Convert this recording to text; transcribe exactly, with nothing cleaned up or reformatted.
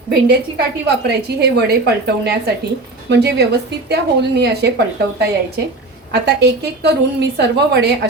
भेंड्याची काठी वापरायची हे वडे पलटवण्यासाठी, म्हणजे व्यवस्थित त्या होलनी असे पलटवता यायचे. आता एक एक करून मी सर्व वडे.